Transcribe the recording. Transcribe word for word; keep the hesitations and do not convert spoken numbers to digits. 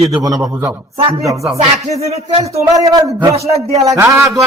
দেবো না বাপু, যাও। চাকরি যাও, যাও, যাও। চাকরিজীবী তোমার এবার দশ লাখ দেওয়া লাগবে। হ্যাঁ।